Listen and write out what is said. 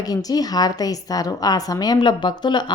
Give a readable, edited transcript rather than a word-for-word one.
హారతి ఇస్తారు. ఆ సమయంలో భక్తులు.